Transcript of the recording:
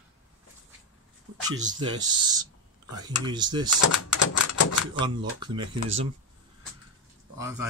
which is this. I can use this to unlock the mechanism. I've